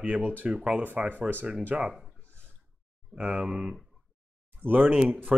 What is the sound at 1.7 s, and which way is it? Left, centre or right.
Speech, centre.